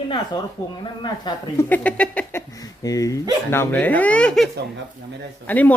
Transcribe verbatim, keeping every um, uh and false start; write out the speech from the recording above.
หน้าสรพงษ์นั่นหน้าชาตรีครับผม เฮ้ยนำเลย จะส่งครับยังไม่ได้ส่ง อันนี้หมด